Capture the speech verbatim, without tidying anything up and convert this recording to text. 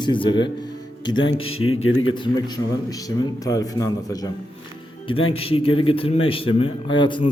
Sizlere giden kişiyi geri getirmek için olan işlemin tarifini anlatacağım. Giden kişiyi geri getirme işlemi hayatınızda